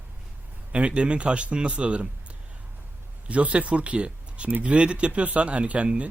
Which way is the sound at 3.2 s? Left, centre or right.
Right.